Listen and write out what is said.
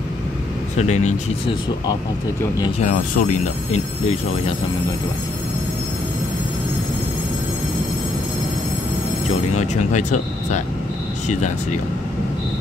4007次数阿发车就沿线往树林的绿色微笑上面段就完。902全快车在西站16。